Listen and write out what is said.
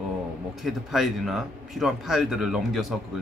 뭐 CAD 파일이나 필요한 파일들을 넘겨서 그걸.